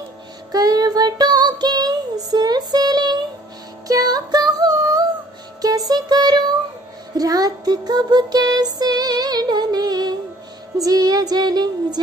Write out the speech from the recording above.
करवटों के सिलसिले, क्या कहूँ कैसे करूँ, रात कब कैसे ढले, जिया जले।